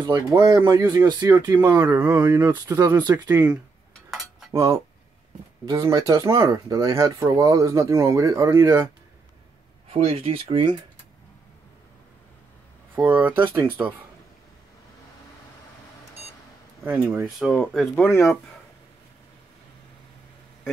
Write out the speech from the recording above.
Like, why am I using a CRT monitor? Oh, you know, it's 2016. Well, this is my test monitor that I had for a while. There's nothing wrong with it. I don't need a full HD screen for testing stuff. Anyway, so it's booting up.